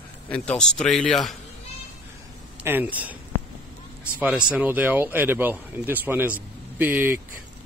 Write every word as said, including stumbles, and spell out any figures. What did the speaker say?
and Australia. And as far as I know, they are all edible. And this one is big.